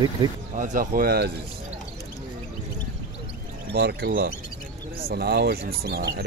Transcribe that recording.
هات أخويا عزيز، تبارك الله، الصنعة واش مصنعه.